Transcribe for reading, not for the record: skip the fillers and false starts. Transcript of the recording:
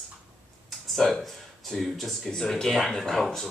So, to just give you again, the cult.